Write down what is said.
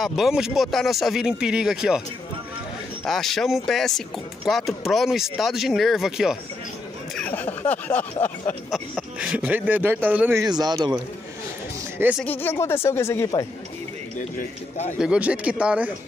Acabamos de botar nossa vida em perigo aqui, ó. Achamos um PS4 Pro no estado de nervo aqui, ó. O vendedor tá dando risada, mano. Esse aqui, o que aconteceu com esse aqui, pai? Pegou do jeito que tá, né?